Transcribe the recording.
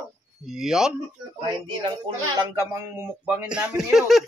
Yan. Kaya hindi lang po langgam ang mumukbangin namin ngayon.